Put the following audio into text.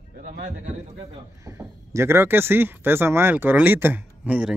Pesa más este carrito que este. Yo creo que sí, pesa más el Corolita. Miren.